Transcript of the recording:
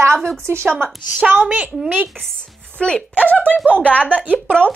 Que se chama Xiaomi Mix Flip. Eu já tô empolgada e pronta.